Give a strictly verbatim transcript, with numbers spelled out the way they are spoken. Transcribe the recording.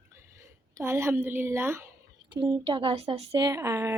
তো আলহামদুলিল্লাহ তিনটা গাছ আছে আর।